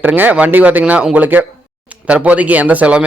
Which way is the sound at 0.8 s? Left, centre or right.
Right.